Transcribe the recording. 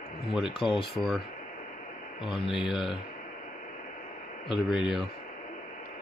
What it calls for on the other radio.